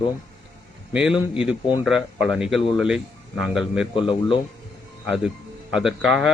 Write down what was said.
மேலும் இது போன்ற பல நிகழ்வுகளை நாங்கள் மேற்கொள்ள உள்ளோம். அதற்காக.